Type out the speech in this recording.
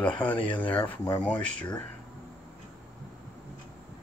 Of honey in there for my moisture.